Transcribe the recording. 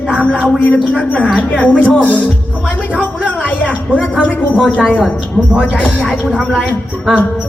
ตามลาวีเลยกูนักหนาเนี่ย กูไม่ชอบมึง ทำไมไม่ชอบกูเรื่องอะไรอ่ะ มึงต้องทำให้กูพอใจก่อน มึงพอใจที่อยากให้กูทำอะไร อ่ะ